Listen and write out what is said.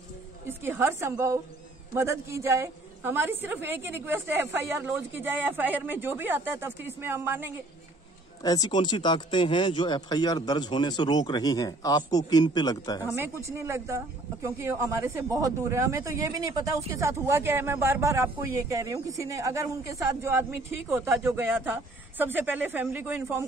इसकी हर संभव मदद की जाए। हमारी सिर्फ एक ही रिक्वेस्ट है, एफआईआर लॉन्च की जाए। एफआईआर में जो भी आता है तफ्तीश में हम मानेंगे। ऐसी कौन सी ताकतें हैं जो एफआईआर दर्ज होने से रोक रही हैं? आपको किन पे लगता है? हमें कुछ नहीं लगता, क्योंकि हमारे से बहुत दूर है। हमें तो ये भी नहीं पता उसके साथ हुआ क्या है। मैं बार बार आपको ये कह रही हूँ, किसी ने अगर उनके साथ जो आदमी ठीक होता जो गया था, सबसे पहले फैमिली को इन्फॉर्म।